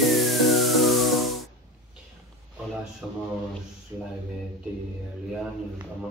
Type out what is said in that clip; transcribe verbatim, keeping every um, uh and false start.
Hola, somos Laibet y Elian y os vamos.